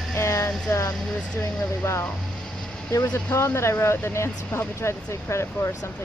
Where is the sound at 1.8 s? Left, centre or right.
Left.